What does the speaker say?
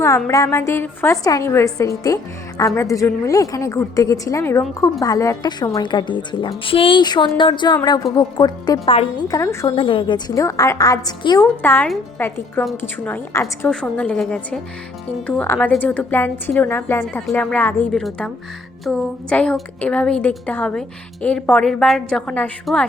আমরা আমাদের ফার্স্ট অ্যানিভার্সারিতে আমরা দুজন মিলে এখানে ঘুরতে গেছিলাম এবং খুব ভালো একটা সময় কাটিয়েছিলাম। সেই সৌন্দর্য আমরা উপভোগ করতে পারিনি, কারণ সন্ধ্যা লেগে গেছিলো। আর আজকেও তার ব্যতিক্রম কিছু নয়, আজকেও সন্ধ্যা লেগে গেছে। কিন্তু আমাদের যেহেতু প্ল্যান ছিল না, প্ল্যান থাকলে আমরা আগেই বেরোতাম। তো যাই হোক, এভাবেই দেখতে হবে। এর পরের বার যখন আসবো।